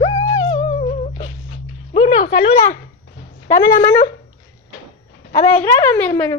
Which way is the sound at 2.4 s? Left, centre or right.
Centre.